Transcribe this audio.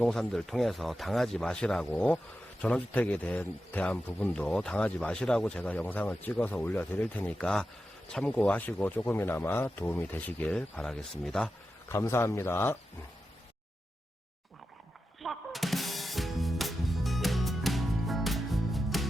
부동산들 통해서 당하지 마시라고, 전원주택에 대한 부분도 당하지 마시라고 제가 영상을 찍어서 올려드릴 테니까 참고하시고 조금이나마 도움이 되시길 바라겠습니다. 감사합니다.